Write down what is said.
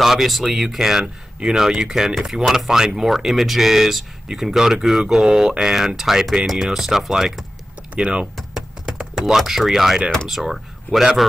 Obviously, you can, if you want to find more images, you can go to Google and type in, stuff like, luxury items or whatever.